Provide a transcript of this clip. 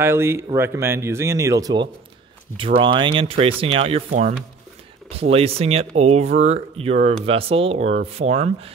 Highly recommend using a needle tool, drawing and tracing out your form, placing it over your vessel or form.